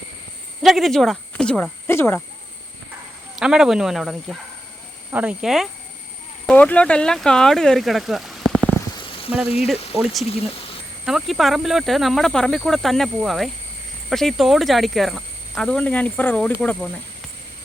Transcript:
ജാക്കി തിരിച്ചു പോടാ, തിരിച്ചു പോടാ, തിരിച്ചു പോടാ. അമ്മയുടെ പൊന്നു മോൻ അവിടെ നിൽക്കുക, അവിടെ നിൽക്കേ. റോഡിലോട്ടെല്ലാം കാട് കയറി കിടക്കുക. നമ്മളെ വീട് ഒളിച്ചിരിക്കുന്നു. നമുക്ക് ഈ പറമ്പിലോട്ട് നമ്മുടെ പറമ്പിൽ കൂടെ തന്നെ പോവാവേ. പക്ഷേ ഈ തോട് ചാടി കയറണം. അതുകൊണ്ട് ഞാൻ ഇപ്പുറം റോഡിൽ കൂടെ പോകുന്നത്.